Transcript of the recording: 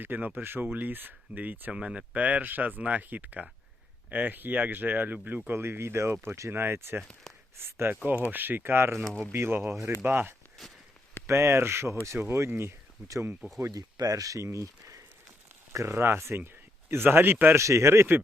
Тільки но прийшов у ліс, дивіться, в мене перша знахідка. Ех, як же я люблю, коли відео починається з такого шикарного білого гриба. Першого сьогодні у цьому поході перший мій красень. І взагалі перший гриб і